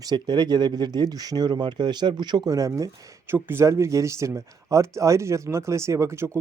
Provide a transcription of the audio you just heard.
Yükseklere gelebilir diye düşünüyorum arkadaşlar. Bu çok önemli. Çok güzel bir geliştirme. Ayrıca Luna Classic'e bakacak.